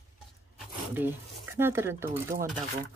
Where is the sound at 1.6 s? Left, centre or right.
Centre.